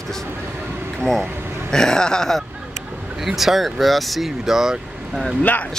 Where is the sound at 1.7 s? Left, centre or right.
Centre.